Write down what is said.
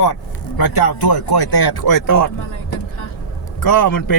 อดพระเจ้าถ้วยกล้วยแตดกล้วยทอด ทำอะไรกันคะ ก็มันเป็น